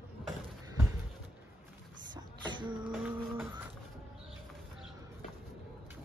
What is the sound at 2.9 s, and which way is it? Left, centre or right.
Music, centre.